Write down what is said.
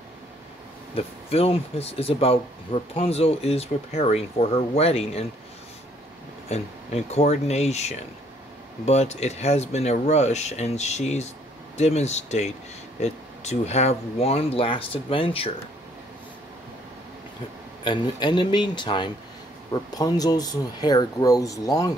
The film is about Rapunzel is preparing for her wedding and coronation, but it has been a rush and she's devastated to have one last adventure. And in the meantime, Rapunzel's hair grows longer.